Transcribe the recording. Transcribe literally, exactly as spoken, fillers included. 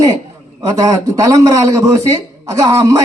తలంబరాలుగా పోసి అగ ఆ అమ్మాయి.